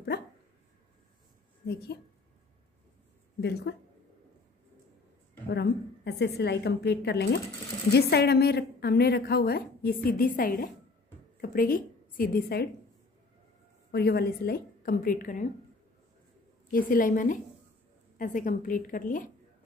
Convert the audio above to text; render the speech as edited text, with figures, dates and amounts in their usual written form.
कपड़ा देखिए बिल्कुल, और हम ऐसे सिलाई कंप्लीट कर लेंगे। जिस साइड हमने रखा हुआ है ये सीधी साइड है कपड़े की, सीधी साइड, और ये वाली सिलाई कंप्लीट करेंगे। ये सिलाई मैंने ऐसे कंप्लीट कर ली है।